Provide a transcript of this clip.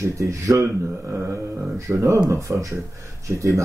J'étais jeune, jeune homme, enfin j'étais